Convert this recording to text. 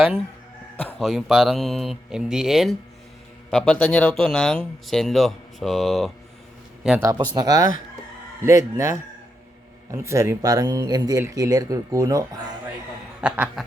O yung parang MDL. Papalitan niya raw to ng Senlo. So, yan. Tapos naka LED na. Ano to, sir? Yung parang MDL killer kuno. Raycon.